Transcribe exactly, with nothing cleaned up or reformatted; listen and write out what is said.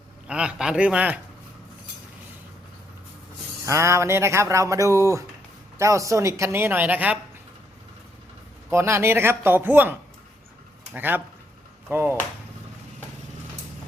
อ่ะตานรื้อมา อ่าวันนี้นะครับเรามาดูเจ้าโซนิกคันนี้หน่อยนะครับ ก่อนหน้านี้นะครับต่อพ่วง นะครับ ก็